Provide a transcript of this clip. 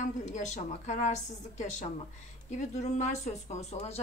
Yaşama, kararsızlık yaşama gibi durumlar söz konusu olacak.